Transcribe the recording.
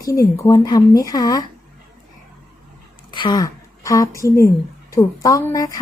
ที่ 1 ควรทำไหมคะ ค่ะ ภาพที่ 1 ถูกต้องนะคะ